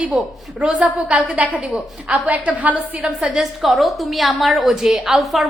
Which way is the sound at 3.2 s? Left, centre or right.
Centre.